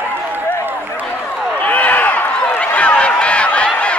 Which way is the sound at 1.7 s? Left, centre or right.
Left.